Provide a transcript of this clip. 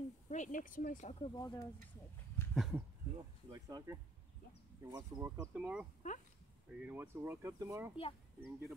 Right next to my soccer ball, there was a snake. Cool. You like soccer? Yeah. You watch the World Cup tomorrow? Huh? Are you gonna watch the World Cup tomorrow? Yeah. You gonna get a